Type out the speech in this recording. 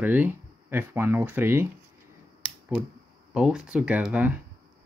F103, put both together.